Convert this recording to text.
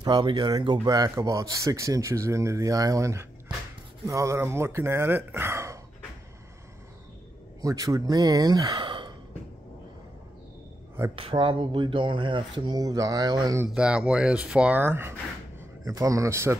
Probably got to go back about 6 inches into the island now that I'm looking at it, which would mean I probably don't have to move the island that way as far if I'm going to set